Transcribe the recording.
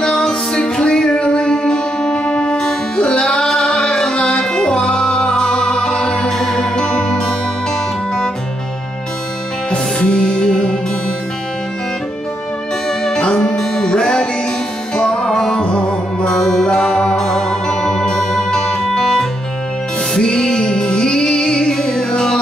Not see clearly, lilac wine. I feel I'm ready for my love. Feel.